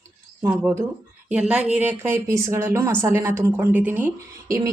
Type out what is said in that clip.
ನೋಡ್ಬೋದು, ಎಲ್ಲ ಹೀರೆಕಾಯಿ ಪೀಸ್ಗಳಲ್ಲೂ ಮಸಾಲೆನ ತುಂಬ್ಕೊಂಡಿದ್ದೀನಿ. ಈ.